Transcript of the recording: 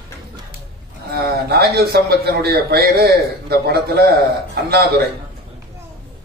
நாஞ்சில் சம்பத்தினுடைய பெயரு இந்த படத்துல அண்ணாதுரை.